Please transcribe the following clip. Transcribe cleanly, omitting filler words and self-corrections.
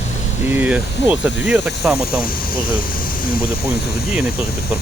І, ну, це двір так само, там теж він буде повністю задіяний, теж під парковку.